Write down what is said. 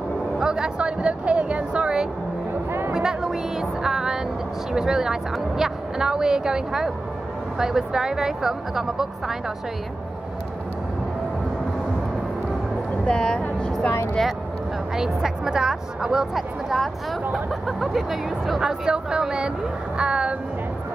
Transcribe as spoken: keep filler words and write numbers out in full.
Oh, I started with okay again, sorry. Okay. We met Louise and she was really nice, and yeah, and now we're going home. But it was very, very fun. I got my book signed, I'll show you. There, she signed it. I need to text my dad. I will text my dad. Oh, I didn't know you were still I'm still filming. Um,